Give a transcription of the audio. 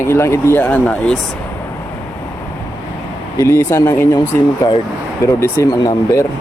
Ang ilang ideya ana is ilisan ng inyong SIM card pero the same ang number.